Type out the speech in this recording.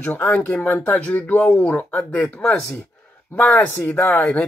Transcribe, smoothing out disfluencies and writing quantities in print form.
Anche in vantaggio di 2-1, ha detto: ma sì, dai,